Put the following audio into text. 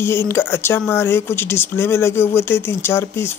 ये इनका अच्छा माल है। कुछ डिस्प्ले में लगे हुए थे 3-4 पीस।